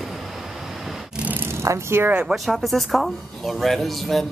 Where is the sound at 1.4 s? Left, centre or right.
Right.